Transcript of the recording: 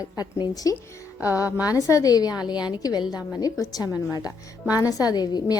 అటు నుంచి మానసాదేవి ఆలయానికి వెళ్దామని వచ్చామన్నమాట. మానసాదేవి మీ